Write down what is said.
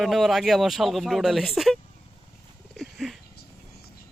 নেওয়ার আগে আমার শালগমটি উড়াই লাইছে।